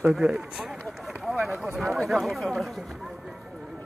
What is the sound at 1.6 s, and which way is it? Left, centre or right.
Speech, centre.